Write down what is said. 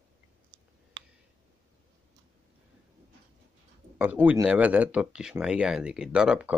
Az úgynevezett, ott is már hiányzik egy darabka,